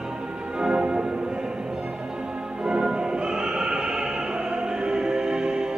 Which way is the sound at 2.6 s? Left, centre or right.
Centre.